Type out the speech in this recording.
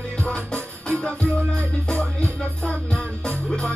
It a flow like the fountain, it no stagnant. We